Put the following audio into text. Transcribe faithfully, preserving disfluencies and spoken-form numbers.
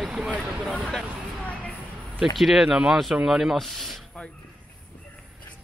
駅前と比べて。で、綺麗なマンションがあります。はい。